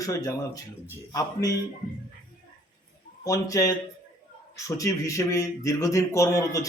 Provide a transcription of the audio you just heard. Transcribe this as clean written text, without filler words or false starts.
বিষয় জানার ছিল, আপনি পঞ্চায়েত সচিব হিসেবে দীর্ঘদিন কর্মরত।